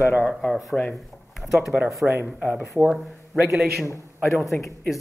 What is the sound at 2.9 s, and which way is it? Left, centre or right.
Speech, centre.